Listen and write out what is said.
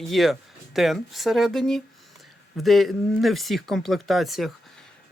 Є тен всередині, не всіх комплектаціях.